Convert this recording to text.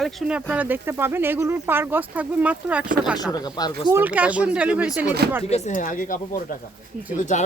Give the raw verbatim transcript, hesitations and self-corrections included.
কালেকশনে আপনারা দেখতে পাবেন। এগুলোর পার গজ থাকবে মাত্র একশো টাকা। একশো টাকা পার গজ। Full cash on ডেলিভারিতে নিতে পারবেন। ঠিক আছে, হ্যাঁ, আগে কাপড় পরে টাকা। কিন্তু যারা।